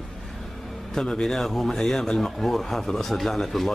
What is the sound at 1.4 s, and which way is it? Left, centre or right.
Speech, centre.